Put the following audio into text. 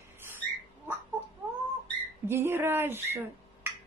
Генеральша.